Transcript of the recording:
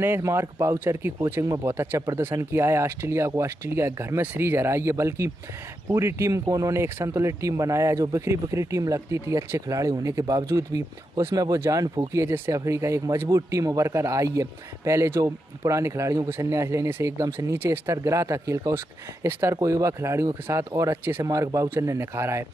ने Mark Boucher की coaching में बहुत अच्छा प्रदर्शन किया है। ऑस्ट्रेलिया को ऑस्ट्रेलिया घर में सीरीज हराई है, बल्कि पूरी टीम को उन्होंने एक संतुलित टीम बनाया है। जो बिखरी बिखरी टीम लगती थी अच्छे खिलाड़ी होने के बावजूद भी, उसमें वो जान फूकी है, जिससे अफ्रीका एक मजबूत टीम उभर कर आई है। पहले जो पुराने खिलाड़ियों को संन्यास लेने से एकदम से नीचे स्तर गिरा था खेल का, उस स्तर को युवा खिलाड़ियों के साथ और अच्छे से मार्क बाउचर ने निखारा है।